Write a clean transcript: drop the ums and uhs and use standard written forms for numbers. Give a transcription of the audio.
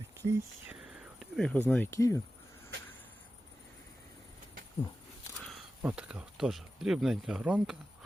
Такий. Я його знаю, який він. О, така от теж дрібненька гронка.